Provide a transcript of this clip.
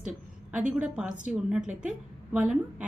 అది కూడా పాజిటివ్ ఉన్నట్లయితే వాళ్ళను.